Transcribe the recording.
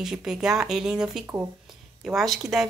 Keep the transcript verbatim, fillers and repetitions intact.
De pegar, ele ainda ficou. Eu acho que deve